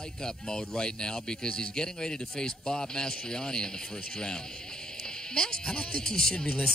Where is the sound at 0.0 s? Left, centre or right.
Centre.